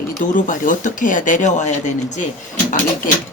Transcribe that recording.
이 노루발이 어떻게 해야 내려와야 되는지 막 이렇게.